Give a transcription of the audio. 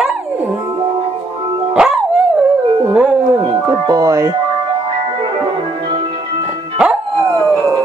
Good boy.